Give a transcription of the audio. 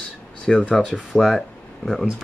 See how the tops are flat? That one's